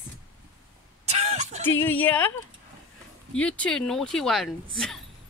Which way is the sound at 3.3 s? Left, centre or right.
Centre.